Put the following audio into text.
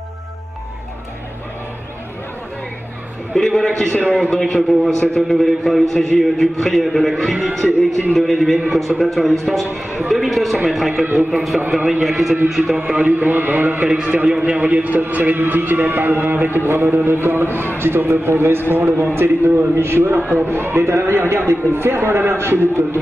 Et les voilà qui s'élancent donc pour cette nouvelle épreuve. Il s'agit du prix de la clinique équine de l'Éduenne, course plate sur la distance de 1200 mètres avec Brooklyn Farmarinia qui s'est tout de suite emparé du commandement, alors qu'à l'extérieur vient Relief Stop Serenity qui n'est pas loin avec Brandon O'Connor qui tente le progressement devant Telino Michaud, alors qu'on est à l'arrière-garde et qu'on ferme la marche du peloton.